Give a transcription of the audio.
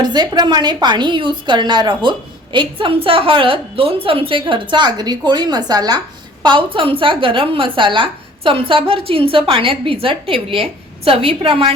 गरजेप्रमाणे पाणी यूज करणार आहोत. 1 चमचा हळद, 2 चमचे घरचा आगरी कोळी मसाला, पाव चमचा गरम मसाला, चमचाभर चिंच पाण्यात भिजत ठेवली आहे. चवीप्रमाणे.